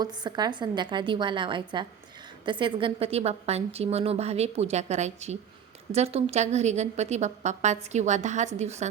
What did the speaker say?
सकाळ संध्याकाळ दिवा लावायचा. तसेच गणपती बाप्पांची मनोभावे पूजा करायची. जर तुमच्या घरी गणपती बाप्पा 5 किंवा 10च दिवसां.